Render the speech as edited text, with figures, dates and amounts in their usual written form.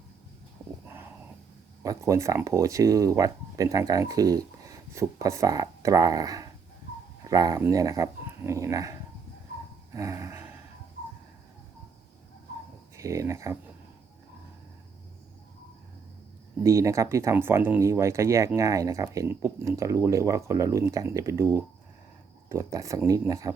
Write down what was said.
วัดควนสามโพชื่อวัดเป็นทางการคือสุภศาสตรา รามเนี่ยนะครับนี่นะ โอเคนะครับ ดีนะครับที่ทำฟอนต์ตรงนี้ไว้ก็แยกง่ายนะครับ เห็นปุ๊บนึงก็รู้เลยว่าคนละรุ่นกัน เดี๋ยวไปดู ตัวตัดสักนิดนะครับ